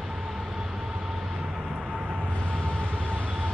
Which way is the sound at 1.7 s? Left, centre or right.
Right.